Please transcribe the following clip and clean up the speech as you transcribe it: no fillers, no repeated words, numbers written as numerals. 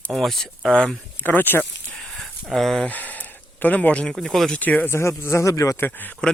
Ось. Коротше, то не можна ніколи в житті заглиблювати.